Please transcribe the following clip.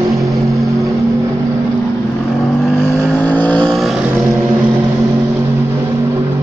(no speech)